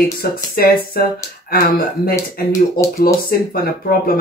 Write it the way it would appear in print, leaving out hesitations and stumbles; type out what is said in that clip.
Succes met een nieuwe oplossing van een probleem.